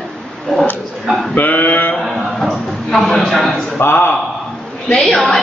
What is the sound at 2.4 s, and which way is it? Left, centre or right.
A man's voice, centre.